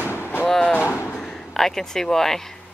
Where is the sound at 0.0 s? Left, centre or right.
Left.